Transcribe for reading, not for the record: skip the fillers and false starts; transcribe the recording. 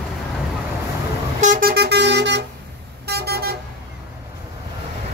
(no speech)